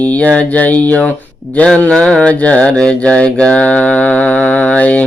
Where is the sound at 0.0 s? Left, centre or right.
Left.